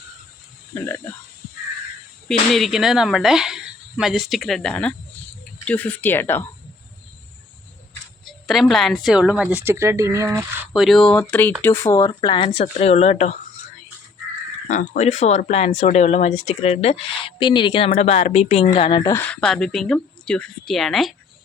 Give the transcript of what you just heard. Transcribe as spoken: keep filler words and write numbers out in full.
ഉണ്ട് കേട്ടോ. പിന്നെ ഇരിക്കുന്നത് നമ്മുടെ മജസ്റ്റിക് റെഡാണ്, ടു ഫിഫ്റ്റി കേട്ടോ. ഇത്രയും പ്ലാന്റ്സേ ഉള്ളൂ മജസ്റ്റിക് റെഡ്. ഇനിയും ഒരു three to four plants അത്രയേ ഉള്ളൂ കേട്ടോ. ആ, ഒരു ഫോർ പ്ലാന്റ്സ് കൂടെ ഉള്ളൂ മജസ്റ്റിക് റെഡ്. പിന്നെ ഇരിക്കുന്നത് നമ്മുടെ ബാർബി പിങ്ക് ആണ് കേട്ടോ. ബാർബി പിങ്കും ടു ഫിഫ്റ്റി ആണേ.